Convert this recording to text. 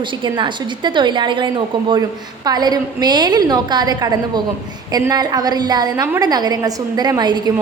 സൂക്ഷിക്കുന്ന ശുചിത്വ തൊഴിലാളികളെ നോക്കുമ്പോഴും പലരും മേലിൽ നോക്കാതെ കടന്നുപോകും. എന്നാൽ അവർ ഇല്ലാതെ നമ്മുടെ നഗരങ്ങൾ സുന്ദരമായിരിക്കുമോ?